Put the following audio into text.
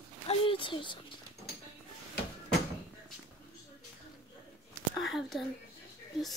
I need to tell you something. I have done this.